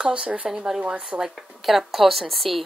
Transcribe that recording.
Closer if anybody wants to like get up close and see.